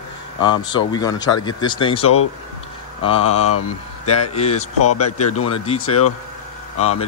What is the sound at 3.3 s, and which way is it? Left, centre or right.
Speech, left.